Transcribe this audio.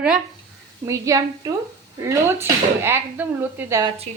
Medium to low ছিল, একদম লোতে দেওয়া ছিল।